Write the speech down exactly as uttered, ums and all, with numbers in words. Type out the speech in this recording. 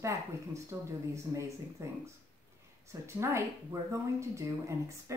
Back, we can still do these amazing things. So tonight we're going to do an experiment.